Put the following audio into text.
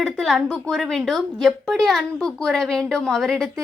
அன்பு கூற வேண்டும், எப்படி அன்பு கூற வேண்டும் அவரிடத்தில்.